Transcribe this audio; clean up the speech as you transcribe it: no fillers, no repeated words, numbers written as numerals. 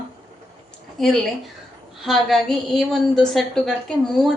ಇರಲಿ. ಹಾಗಾಗಿ ಈ ಒಂದು ಸೆಟ್ಟುಗಕ್ಕೆ.